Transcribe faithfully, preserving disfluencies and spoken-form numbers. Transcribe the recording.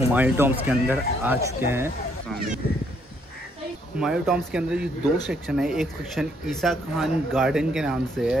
Humayun Tom's के अंदर आ चुके हैं। हुमायूं टॉम्स के अंदर ये दो सेक्शन है, एक सेक्शन ईसा खान गार्डन के नाम से है।